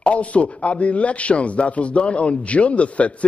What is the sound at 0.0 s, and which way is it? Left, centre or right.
A man's voice, left.